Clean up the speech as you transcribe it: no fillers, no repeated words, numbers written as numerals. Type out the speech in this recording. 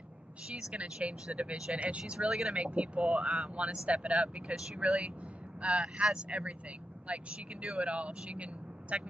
She's going to change the division, and she's really going to make people want to step it up because she really has everything. Like, she can do it all. She can technically.